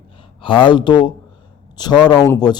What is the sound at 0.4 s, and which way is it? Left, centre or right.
A man's voice, centre.